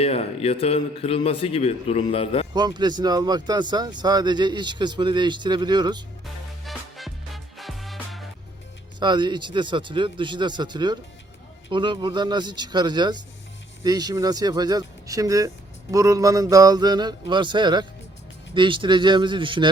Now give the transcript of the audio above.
Veya yatağın kırılması gibi durumlarda komplesini almaktansa sadece iç kısmını değiştirebiliyoruz. Sadece içi de satılıyor, dışı da satılıyor. Bunu buradan nasıl çıkaracağız? Değişimi nasıl yapacağız? Şimdi bu rulmanın dağıldığını varsayarak değiştireceğimizi düşünelim.